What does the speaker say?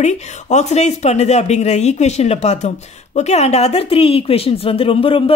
Oxidise பண்ணுது அப்படிங்கிற ஈக்குவேஷனில் பார்த்தோம். Okay, and other three equations வந்து ரொம்ப ரொம்ப.